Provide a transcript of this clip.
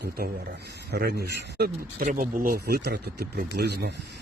Товара раніше. Треба було витратити приблизно.